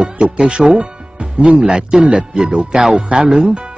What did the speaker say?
Chục cây số, nhưng lại chênh lệch về độ cao khá lớn.